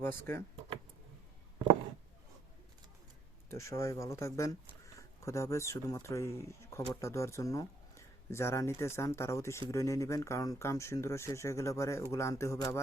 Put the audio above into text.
আজকে। তো সবাই ভালো থাকবেন, খোদা হাফেজ। শুধুমাত্র এই খবরটা দেওয়ার জন্য, যারা নিতে চান তারা অতি শীঘ্রই নিয়ে নেবেন, কারণ কাম সিন্দুর শেষ হয়ে গেলে পরে ওগুলো আনতে হবে আবার।